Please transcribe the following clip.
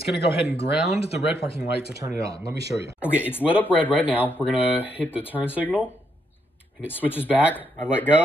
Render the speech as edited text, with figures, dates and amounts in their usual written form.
It's gonna go ahead and ground the red parking light to turn it on. Let me show you. Okay, it's lit up red right now. We're gonna hit the turn signal and it switches back. I let go.